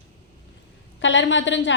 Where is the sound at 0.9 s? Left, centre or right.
Left.